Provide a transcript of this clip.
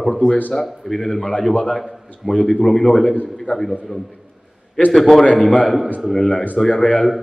Portuguesa, que viene del malayo badak, que es como yo titulo mi novela, que significa rinoceronte. Este pobre animal, esto en la historia real,